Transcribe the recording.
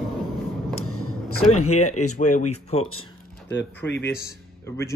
So in here is where we've put the previous original.